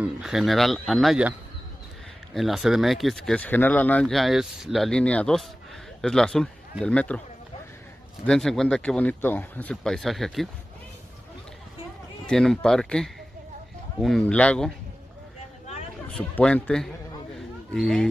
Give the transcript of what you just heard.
General Anaya, en la CDMX, que es General Anaya, es la línea 2, es la azul del metro. Dense en cuenta qué bonito es el paisaje aquí. Tiene un parque, un lago, su puente y